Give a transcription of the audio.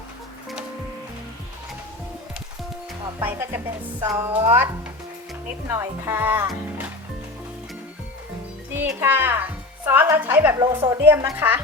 ต่อไปก็จะเป็นซอส นิดหน่อยค่ะ นี่ค่ะ ซอสเราใช้แบบ low sodium นะคะ